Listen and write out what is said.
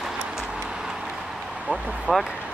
What the fuck?